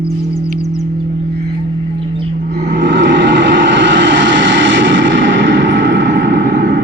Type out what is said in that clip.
(no speech)